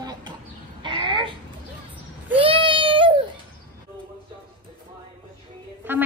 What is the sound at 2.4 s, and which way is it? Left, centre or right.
Child singing, centre.